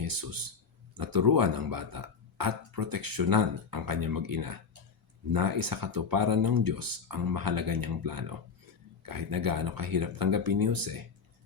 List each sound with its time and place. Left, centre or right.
0.0 s speech: right